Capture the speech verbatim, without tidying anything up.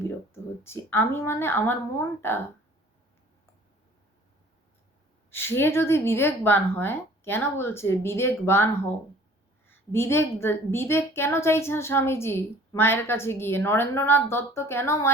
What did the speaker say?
বিরক্ত হচ্ছি। আমি মানে আমার মনটা। সে যদি বিবেকবান হয়, কেন বলছে বিবেকবান হও? বিবেক বিবেক কেন চাইছেন স্বামীজি মায়ের কাছে গিয়ে? নরেন্দ্রনাথ দত্ত কেন মায়ের